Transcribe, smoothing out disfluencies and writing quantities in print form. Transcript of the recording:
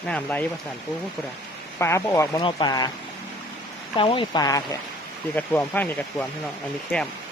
น้ำไหลว่าซั่น โอ้ย พุ้นน่ะ ปลาบ่ออกบ่เนาะปลา สร้างว่ามีปลาแท้ นี่กะท่วม ฝั่งนี้กะท่วมพี่น้อง อันนี้แคม